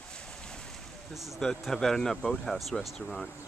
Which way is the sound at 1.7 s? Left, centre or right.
Centre.